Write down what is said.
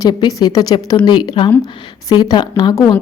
చెప్పి సీత చెప్తుంది. రామ్, సీత నాకు.